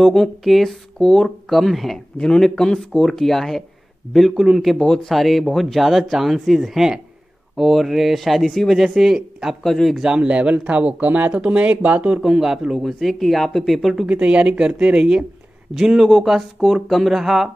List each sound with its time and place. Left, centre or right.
0.0 s speech: centre
2.1 s speech: centre
4.7 s speech: centre
5.1 s speech: centre
9.6 s speech: centre
10.0 s speech: centre
12.2 s speech: centre
12.7 s speech: centre
14.0 s speech: right
15.7 s speech: centre